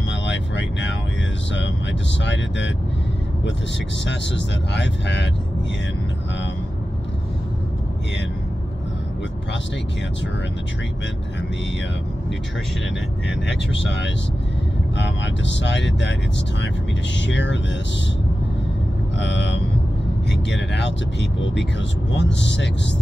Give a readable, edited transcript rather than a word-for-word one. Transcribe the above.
My life right now is I decided that with the successes that I've had with prostate cancer and the treatment and the nutrition and exercise, I've decided that it's time for me to share this and get it out to people, because 1/6